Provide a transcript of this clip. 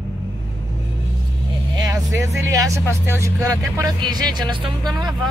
Às vezes ele acha pastel de cana até por aqui. Gente, nós estamos dando uma volta.